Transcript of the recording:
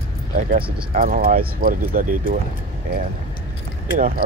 Like I said, just analyze what it is that they're doing, and you know, I